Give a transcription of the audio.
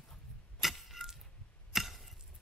(no speech)